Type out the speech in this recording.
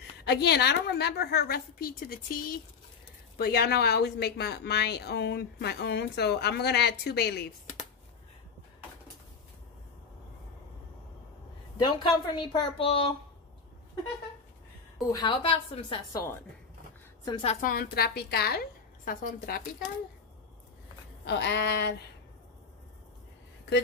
Again, I don't remember her recipe to the T, but y'all know I always make my own. So I'm gonna add 2 bay leaves. Don't come for me, purple. Ooh, how about some sazon? Some sazon tropical. Sazon tropical. I'll add, because it